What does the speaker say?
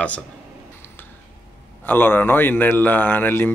Allora, noi nell'inverno.